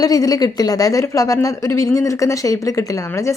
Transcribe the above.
രീതിയിൽ കിട്ടില്ല. അതായത് ഒരു ഫ്ലവറിന് ഒരു വിരിഞ്ഞ് നിൽക്കുന്ന ഷേപ്പിൽ കിട്ടില്ല. നമ്മൾ ജസ്റ്റ്